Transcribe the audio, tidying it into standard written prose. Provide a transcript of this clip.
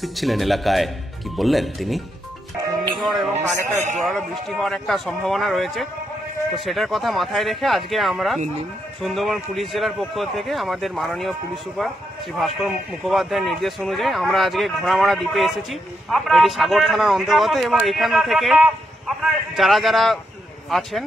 ছিলেন এলাকায়, কি বললেন তিনি? ঘূর্ণিঝড় এবং কাল একটা জোরালো বৃষ্টি হওয়ার একটা সম্ভাবনা রয়েছে, তো সেটার কথা মাথায় রেখে আজকে আমরা সুন্দরবন পুলিশ জেলার পক্ষ থেকে আমাদের মাননীয় পুলিশ সুপার শ্রী ভাস্কর মুখোপাধ্যায়ের নির্দেশ অনুযায়ী আমরা আজকে ঘোড়ামারা দ্বীপে এসেছি। এটি সাগর থানার অন্তর্গত এবং এখান থেকে যারা যারা আছেন।